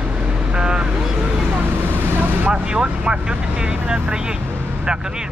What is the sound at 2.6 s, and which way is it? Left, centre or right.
Speech, right.